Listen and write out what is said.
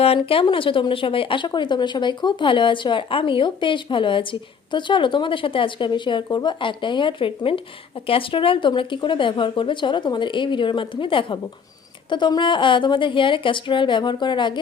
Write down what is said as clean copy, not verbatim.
কেমন আছো তোমরা সবাই? আশা করি তোমরা সবাই খুব ভালো আছো আর আমিও বেশ ভালো আছি। তো চলো তোমাদের সাথে আজকে আমি শেয়ার করব একটা hair treatment castor oil তোমরা কি করে ব্যবহার করবে, চলো তোমাদের এই ভিডিওর মাধ্যমে দেখাবো। তো তোমরা তোমাদের হেয়ারে ক্যাস্টর অয়েল ব্যবহার করার আগে